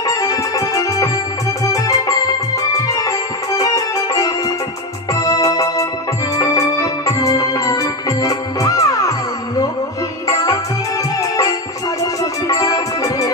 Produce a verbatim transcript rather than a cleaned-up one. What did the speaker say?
আর লক্ষ্মী নাচে, সরস্বতী নাচে।